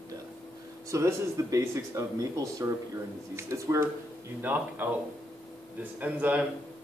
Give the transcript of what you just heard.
Death. So this is the basics of maple syrup urine disease. It's where you knock out this enzyme.